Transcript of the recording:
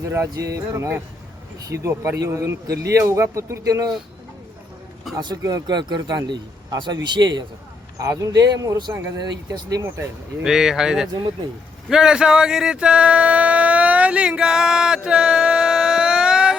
राज्य पुन्हा ही दोपार योगन कली योगा पतूर त्यानं असं करत आणले ही. असा विषय आहे याचा. अजून लय मोहर सांगायचा, इतिहास लय मोठा आहे. हे ए, हाय द्या. जमत नाही. वेळसावगिरीच लिंगाच.